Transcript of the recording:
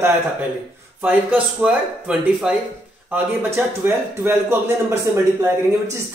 बताया था पहले, 5 का स्क्वायर 25, आगे बचा 12, 12 को अगले नंबर से मल्टीप्लाई करेंगे which is.